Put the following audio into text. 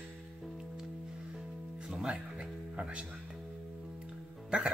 その前のね、話なんで。だから。